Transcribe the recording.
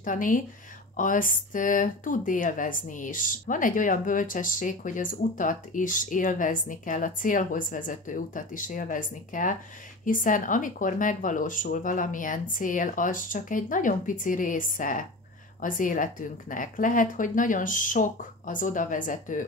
Azt tudd élvezni is. Van egy olyan bölcsesség, hogy az utat is élvezni kell, a célhoz vezető utat is élvezni kell, hiszen amikor megvalósul valamilyen cél, az csak egy nagyon pici része az életünknek. Lehet, hogy nagyon sok az odavezető